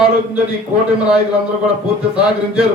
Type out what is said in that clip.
ఆలోచించి ఈ కూటమి నాయకులందరూ కూడా పూర్తి సహకరించారు.